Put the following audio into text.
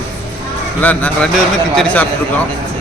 இல்லை, நாங்கள் ரெண்டு பேருமே கிச்சடி சாப்பிட்ருக்கோம்.